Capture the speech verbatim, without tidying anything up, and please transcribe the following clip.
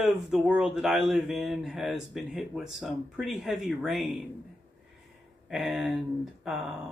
Of the world that I live in has been hit with some pretty heavy rain, and um,